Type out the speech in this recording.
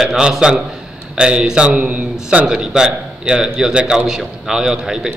然后上上个礼拜也有在高雄，然后又台北。